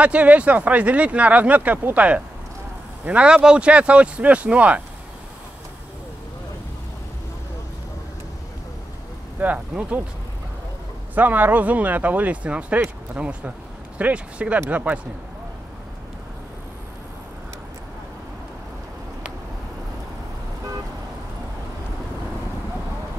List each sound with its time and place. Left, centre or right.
0.0 s speech: centre
9.4 s speech: centre
11.1 s speech: right